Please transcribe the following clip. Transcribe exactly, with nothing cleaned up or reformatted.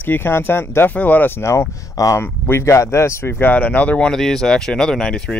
Ski content, definitely let us know. Um, we've got this, we've got another one of these, actually another ninety-three.